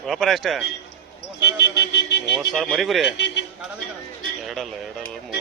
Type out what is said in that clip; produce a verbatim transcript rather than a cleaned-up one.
ವ್ಯಾಪಾರ ಎಷ್ಟೇ? ಮೂವತ್ತು ಸಾವಿರ. ಮರಿಗುರಿ ಎರಡಲ್ಲ, ಎರಡಲ್ಲ. ಮೂವತ್ತು.